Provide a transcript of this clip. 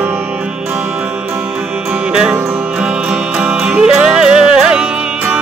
Hey, hey.